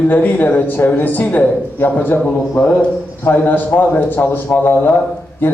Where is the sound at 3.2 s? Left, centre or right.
Left.